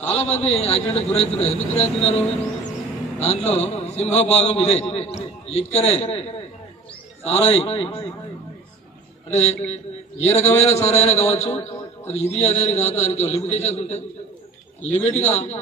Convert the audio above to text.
చాలా మంది యాక్సిడెంట్ గురవుతున్నారు. ఎందుకు గురవుతున్నారు? దాంట్లో సింహభాగం ఇదే లిక్కరే, సారాయి. అంటే ఏ రకమైన సారాయినా కావచ్చు, అది ఇది అదే అని కాదు, దానికి లిమిటేషన్స్ ఉంటాయి. లిమిట్గా.